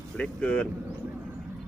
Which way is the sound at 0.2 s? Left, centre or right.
Left.